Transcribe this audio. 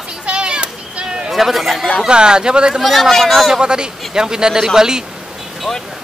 Siapa tadi? Bukan, siapa tadi temennya yang 8A siapa tadi? Yang pindah dari Bali?